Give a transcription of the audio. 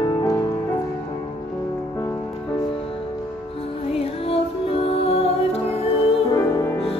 I have loved you.